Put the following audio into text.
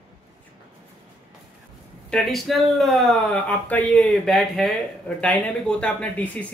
Traditional आपका ये bat है, डायनेमिक होता है अपना डीसीसी।